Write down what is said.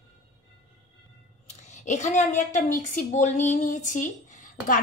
এখানে আমি একটা মিক্সি বোল নিয়ে নিয়েছি।